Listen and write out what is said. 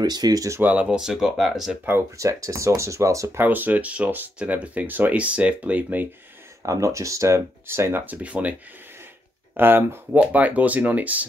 It's fused as well. I've also got that as a power protector source as well. So power surge source and everything. So it is safe, believe me. I'm not just saying that to be funny. Wattbike goes in on its